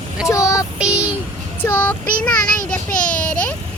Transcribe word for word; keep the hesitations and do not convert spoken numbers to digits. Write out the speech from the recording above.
Choppy choppy എന്നാണ് അതിന്റെ പേര്.